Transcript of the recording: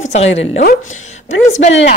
في تغيير اللون. بالنسبة.